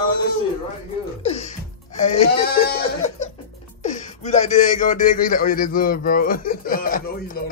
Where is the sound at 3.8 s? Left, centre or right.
Centre.